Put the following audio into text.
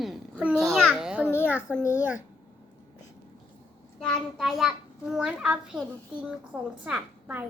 คนนี้อ่ะ คนนี้อ่ะ คนนี้อ่ะ ดันตายักษ์ม้วนเอาแผ่นดินของสัตว์ไป